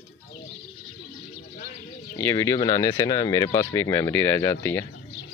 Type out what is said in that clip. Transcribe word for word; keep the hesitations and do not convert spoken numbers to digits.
ये वीडियो बनाने से ना मेरे पास भी एक मेमोरी रह जाती है।